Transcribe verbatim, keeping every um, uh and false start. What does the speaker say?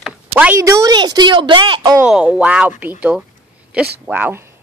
Why you do this to your bed? Oh, wow, Pito. Just wow.